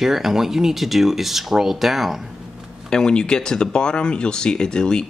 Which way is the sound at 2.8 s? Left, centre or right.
Centre.